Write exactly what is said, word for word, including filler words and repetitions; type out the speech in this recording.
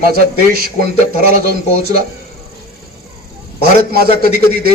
माझा देश कोणत्या थराला जाऊन पोहोचला. भारत माझा कधी कधी.